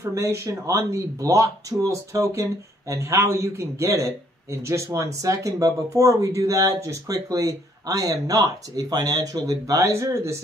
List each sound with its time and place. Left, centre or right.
0.0 s speech: right